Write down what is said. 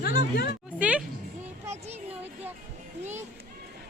Non, non, viens. Aussi. Je n'ai pas dit nos dernier.